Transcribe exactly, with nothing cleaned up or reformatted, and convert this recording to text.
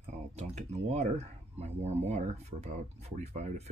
I'll dunk it in the water, my warm water, for about forty-five to